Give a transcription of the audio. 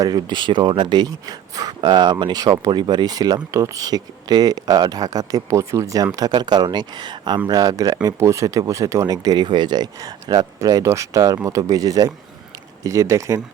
বাড়ির উদ্দেশ্যে রওনা দেই। মানে সপরিবারেই ছিলাম। তো সেক্ষেত্রে ঢাকাতে প্রচুর জ্যাম থাকার কারণে আমরা গ্রামে পৌঁছাতে পৌঁছাতে অনেক দেরি হয়ে যায়। রাত প্রায় 10টার মতো বেজে যায়। এই যে দেখেন।